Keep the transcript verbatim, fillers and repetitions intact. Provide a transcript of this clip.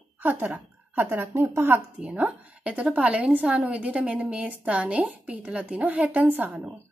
හතරක්. හතරක් නෙවෙයි පහක් තියෙනවා. එතකොට පළවෙනි සානුව විදිහට මෙන්න මේ ස්ථානයේ පිහිටලා තියෙනවා හැටන් සානුව.